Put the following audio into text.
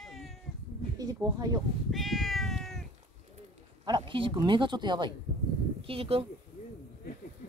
キジくんおはよう。あら、キジくん目がちょっとやばい。キジくん。